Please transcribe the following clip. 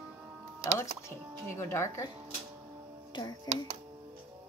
That looks pink. Can you go darker? Darker.